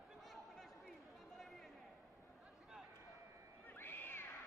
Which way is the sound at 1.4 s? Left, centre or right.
Centre.